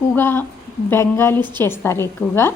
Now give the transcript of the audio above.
ఎక్కువగా బెంగాలీస్ చేస్తారు ఎక్కువగా.